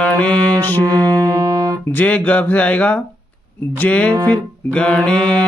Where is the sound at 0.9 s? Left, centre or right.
Right.